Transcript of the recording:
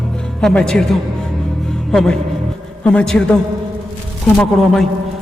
আমায় ছেড়ে দাও, আমায় ছেড়ে দাও, ক্ষমা করো আমায়।